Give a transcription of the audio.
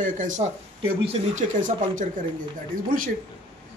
कैसा टेबल से नीचे कैसा पंक्चर करेंगे? That is bullshit.